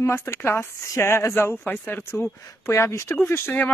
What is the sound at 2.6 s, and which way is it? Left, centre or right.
Speech, left.